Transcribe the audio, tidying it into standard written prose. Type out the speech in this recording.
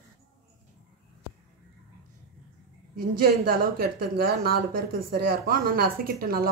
இஞ்சி இந்த அளவுக்கு எடுத்துங்க, 4 பேருக்கு சரியாக இருக்கும். ஆனால் நசுக்கிட்டு நல்லா.